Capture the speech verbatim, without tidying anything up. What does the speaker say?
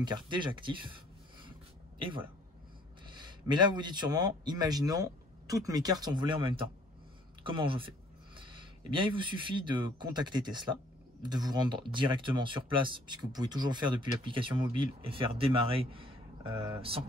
Carte déjà actif, et voilà. Mais là, vous vous dites sûrement, imaginons, toutes mes cartes sont volées en même temps. Comment je fais? Eh bien, il vous suffit de contacter Tesla, de vous rendre directement sur place, puisque vous pouvez toujours le faire depuis l'application mobile et faire démarrer euh, sans